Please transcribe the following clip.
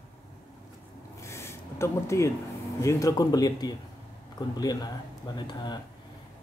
បន្ទាប់មកទៀតយើងត្រូវគុណពលាតទៀតគុណពលាតណាបានន័យថា។